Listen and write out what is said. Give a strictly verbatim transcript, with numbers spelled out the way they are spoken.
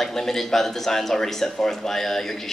Like limited by the designs already set forth by uh, Yoji.